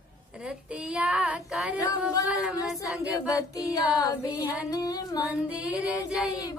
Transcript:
रतिया करब बलम संग बतिया बिहन मंदिर जइबो।